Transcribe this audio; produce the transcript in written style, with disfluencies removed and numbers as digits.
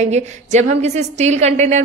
जब हम किसी स्टील कंटेनर।